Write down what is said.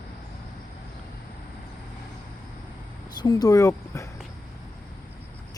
송도역.